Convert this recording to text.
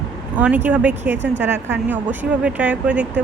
অনেকইভাবে খেয়েছেন, যারা খাননি অবশ্যইভাবে ট্রাই করে দেখতে।